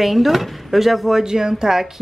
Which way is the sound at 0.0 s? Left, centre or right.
Centre.